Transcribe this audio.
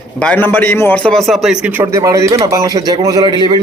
ভাইয়ের number imo WhatsApp আছে, আপনার স্ক্রিনশট দিয়ে পাঠিয়ে দিবেন, আর বাংলাদেশের যে কোনো জেলায় ডেলিভারি।